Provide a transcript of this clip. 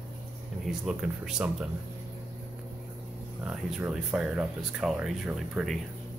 And he's looking for something. He's really fired up his color. He's really pretty.